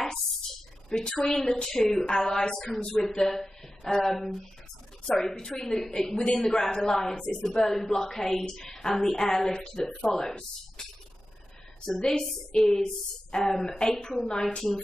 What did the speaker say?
Between the two allies comes with the, within the Grand Alliance is the Berlin blockade and the airlift that follows. So this is April 19.